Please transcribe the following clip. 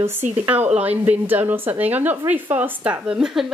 You'll see the outline being done or something. I'm not very fast at them.